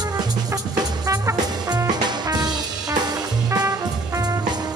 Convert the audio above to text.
(no speech)